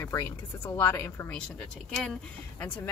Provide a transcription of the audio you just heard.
brain, because it's a lot of information to take in and to